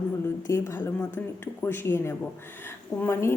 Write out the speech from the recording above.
হলুদ দিয়ে ভালো মতন একটু কষিয়ে নেব। মানে।